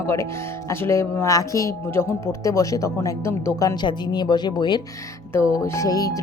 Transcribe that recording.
করে। আসলে আখি যখন পড়তে বসে তখন একদম দোকান সাজিয়ে নিয়ে বসে বইয়ের, তো সেই।